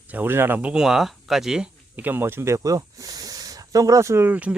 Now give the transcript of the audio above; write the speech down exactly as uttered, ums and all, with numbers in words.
자, 우리나라 무궁화까지 이렇게 뭐 준비했고요. 선글라스를 준비.